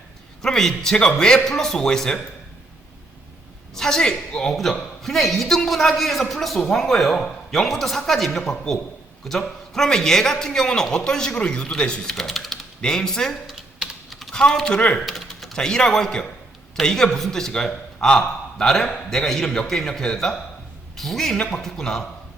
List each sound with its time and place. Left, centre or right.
0.4 s a man's voice: centre
3.8 s a man's voice: centre
12.1 s speech: centre
12.8 s a man's voice: centre
13.5 s typing: centre
14.3 s a man's voice: centre
14.8 s speech: left
15.0 s typing: centre
15.5 s a man's voice: centre